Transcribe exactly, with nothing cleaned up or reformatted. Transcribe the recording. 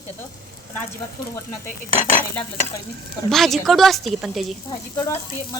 पण अजिबात कडू होत नाही, ते एकदम भारी लागलं सकाळी मी. भाजी कडू असते की पण त्याची. भाजी कडू असते. मला.